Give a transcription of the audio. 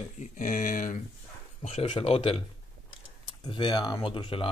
מחשב של Autel והמודול של.